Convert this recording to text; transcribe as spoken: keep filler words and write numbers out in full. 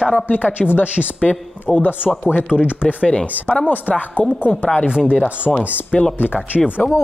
O aplicativo da X P ou da sua corretora de preferência. Para mostrar como comprar e vender ações pelo aplicativo, eu vou